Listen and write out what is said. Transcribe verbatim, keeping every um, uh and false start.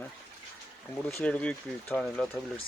Buradakileri büyük büyük taneli atabilirsiniz.